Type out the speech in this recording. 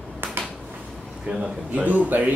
Can try. You do.